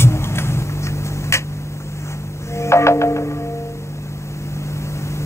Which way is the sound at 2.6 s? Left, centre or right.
Left.